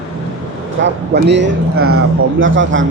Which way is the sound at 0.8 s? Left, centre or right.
Right.